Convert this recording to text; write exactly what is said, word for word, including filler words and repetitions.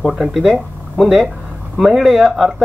Important ಇದೆ. ಮುಂದೆ ಮಹಿಳೆಯ ಅರ್ಥ.